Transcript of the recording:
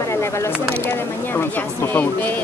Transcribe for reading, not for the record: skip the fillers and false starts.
Para la evaluación el día de mañana ya se ve.